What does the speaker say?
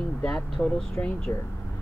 That total stranger.